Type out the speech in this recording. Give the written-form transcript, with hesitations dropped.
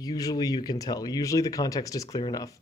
Usually you can tell. Usually the context is clear enough.